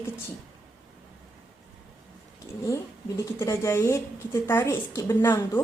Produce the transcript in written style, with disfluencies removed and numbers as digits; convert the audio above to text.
Kecil. Okay, ni bila kita dah jahit, kita tarik sikit benang tu.